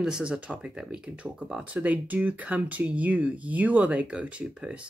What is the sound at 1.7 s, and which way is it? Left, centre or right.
Speech, right.